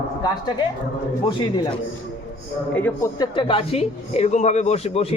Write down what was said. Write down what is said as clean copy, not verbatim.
গাছটাকে বসিয়ে দিলাম। এই যে প্রত্যেকটা গাছই এরকমভাবে বসিয়ে।